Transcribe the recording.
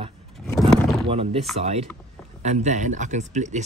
One on this side, and then I can split this.